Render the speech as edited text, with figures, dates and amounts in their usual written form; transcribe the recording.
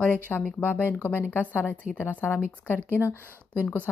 और एक शामी कबाब है। इनको मैंने कहा सारा सही तरह सारा मिक्स करके ना तो इनको।